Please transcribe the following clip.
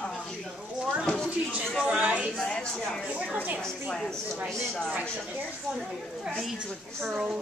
Last year, We're supposed to have three booths, right? There's one booth. Beads with pearls.